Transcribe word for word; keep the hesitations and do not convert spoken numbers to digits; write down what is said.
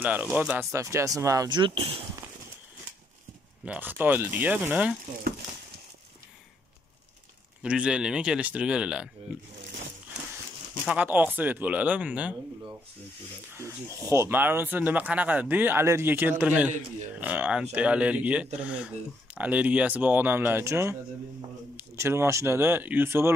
Bor, доставка si mavjud. Xitoy dedik buni. bir yuz ellik ming kelishtirib beriladi. Bu faqat oq svet bo'ladi bunda. Bular oq svet bo'ladi. Xo'p, mana bunisi nima, qanaqa deydi? Allergiya keltirmaydi. Anti allergiya. Keltirmaydi. Allergiyasi bor odamlar uchun kir mashinada yuvsa bo'ladi.